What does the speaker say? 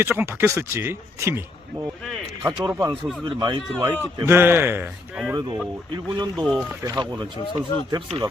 조금 바뀌었을지 팀이. 뭐 갓 졸업한 선수들이 많이 들어와 있기 때문에 네. 아무래도 19년도 때하고는 지금 선수 depth가.